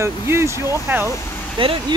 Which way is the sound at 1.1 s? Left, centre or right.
Left.